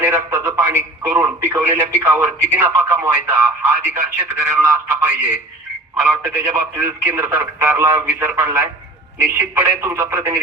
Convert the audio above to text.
रक्ताचं पाणी करून पिकवलेल्या पिकावर किती नफा कमवायचा हा अधिकार शेतकऱ्यांना असला पाहिजे. मला वाटतं त्याच्या बाबतीतच केंद्र सरकारला विसर पडलाय. निश्चितपणे तुमचा प्रतिनिधी.